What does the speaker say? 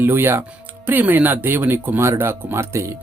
ప్రియమైన దేవుని కుమారుడా, కుమార్తె,